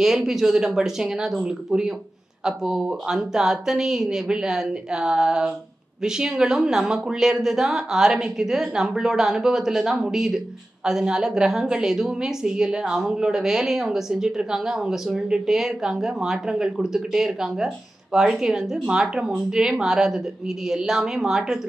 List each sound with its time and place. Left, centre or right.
0.0 s a woman's voice: centre